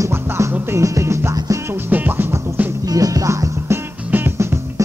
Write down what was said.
Matar, não tem integridade, são os covardes, matam sem piedade.